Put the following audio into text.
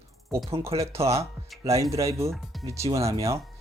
Open collector와 line drive를 지원하며